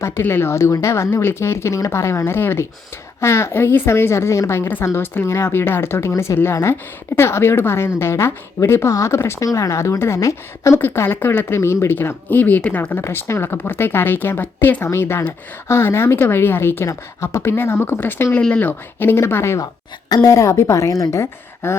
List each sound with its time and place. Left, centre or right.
0.0 s a woman's voice: left
0.5 s a woman's voice: left
10.8 s a woman's voice: left
11.9 s speech: left
13.0 s a woman's voice: left
18.3 s speech: centre
18.9 s a woman's voice: left
20.1 s a woman's voice: left
20.3 s a woman's voice: left